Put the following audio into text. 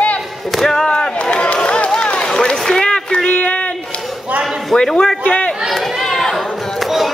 Good job. Way to stay after it, Ian. Way to work it.